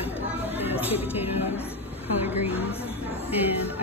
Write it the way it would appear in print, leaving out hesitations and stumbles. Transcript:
Sweet potatoes, collard greens, and